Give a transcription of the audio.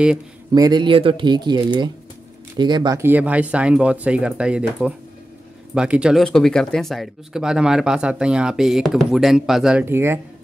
ये मेरे लिए तो ठीक ही है ये, ठीक है। बाकी ये भाई साइन बहुत सही करता है, ये देखो। बाकी चलो उसको भी करते हैं साइड। उसके बाद हमारे पास आता है यहाँ पे एक वुडन पजल, ठीक है।